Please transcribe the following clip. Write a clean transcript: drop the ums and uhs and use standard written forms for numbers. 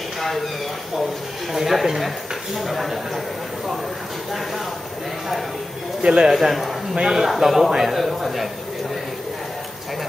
อันนี้ก็เป็น เปลี่ยนเลยอาจารย์ไม่ลองรู้ใหม่อะ ส่วนใหญ่ ใช้